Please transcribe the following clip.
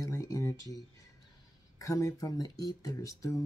Healing energy coming from the ethers through.